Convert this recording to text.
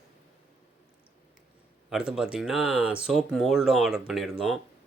அடுத்து பார்த்திங்கன்னா soap மோல்டும் order பண்ணியிருந்தோம்.